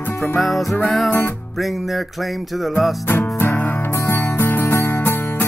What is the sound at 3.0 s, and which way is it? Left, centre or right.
Music, left.